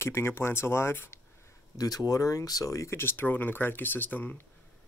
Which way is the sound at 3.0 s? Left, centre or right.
Left.